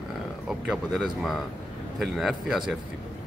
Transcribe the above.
Όποιο αποτέλεσμα θέλει να έρθει, ας έρθει.